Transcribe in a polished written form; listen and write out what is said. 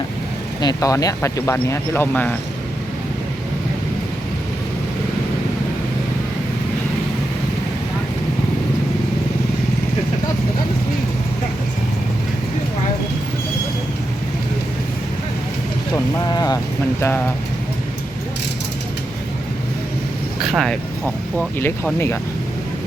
ในตอนเนี้ยปัจจุบันเนี้ยที่เรามา ส่วนมากมันจะ ขายของพวกอิเล็กทรอนิกส์อะ